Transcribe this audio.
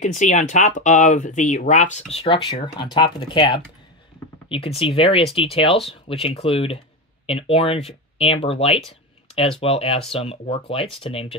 You can see on top of the ROPS structure, on top of the cab, you can see various details, which include an orange amber light, as well as some work lights, to name just